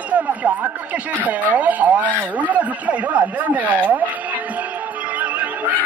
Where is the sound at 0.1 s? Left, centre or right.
Right.